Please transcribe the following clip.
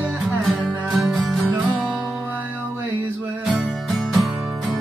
And I know I always will.